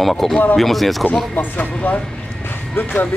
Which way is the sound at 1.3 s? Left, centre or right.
Left.